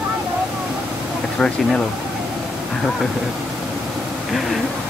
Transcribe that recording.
Ekspresinya loh.